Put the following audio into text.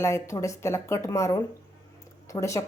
आहेत थोडेसे त्याला कट मारून थोड्याशा.